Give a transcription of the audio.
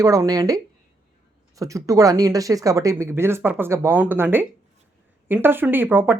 కూడా ఉన్నాయండి. సో చుట్టూ కూడా అన్ని ఇండస్ట్రీస్ కాబట్టి మీకు బిజినెస్ పర్పస్గా బాగుంటుందండి. ఇంట్రెస్ట్ ఉండి ఈ ప్రాపర్టీ.